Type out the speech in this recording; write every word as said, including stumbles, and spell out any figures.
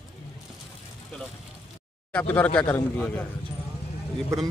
आपके द्वारा क्या कार्यक्रम किया गया है? ये।